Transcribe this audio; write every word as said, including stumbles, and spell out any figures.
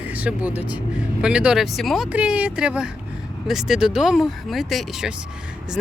Ще будуть. Помідори всі мокрі, треба везти додому, мити і щось з.